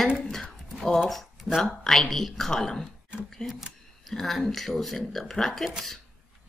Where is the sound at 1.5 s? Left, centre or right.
Centre.